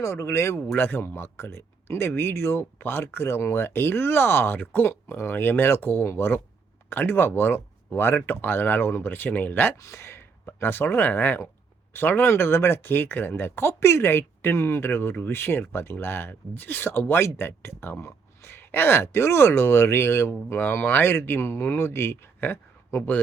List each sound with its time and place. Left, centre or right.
0.0 s speech: left
0.8 s speech: left
4.5 s speech: left
4.9 s speech: left
9.7 s speech: left
10.4 s speech: left
20.5 s speech: left